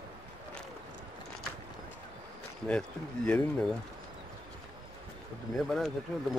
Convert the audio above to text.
Ne yerin ne be? Me bana satıyor.